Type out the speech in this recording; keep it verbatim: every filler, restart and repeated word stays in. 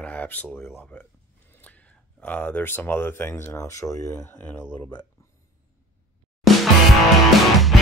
And I absolutely love it. Uh, there's some other things, and I'll show you in a little bit.